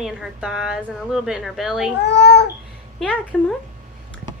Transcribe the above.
In her thighs and a little bit in her belly. Yeah, come on.